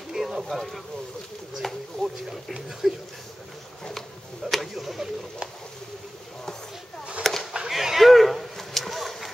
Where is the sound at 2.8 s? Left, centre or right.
Centre.